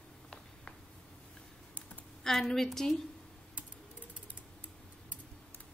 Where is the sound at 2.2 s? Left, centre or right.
Centre.